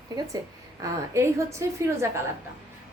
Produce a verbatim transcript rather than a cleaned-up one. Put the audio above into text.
ঠিক আছে? এই হচ্ছে ফিরোজা কালারটা।